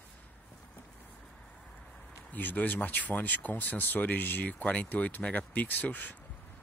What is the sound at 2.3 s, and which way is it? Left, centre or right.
Speech, left.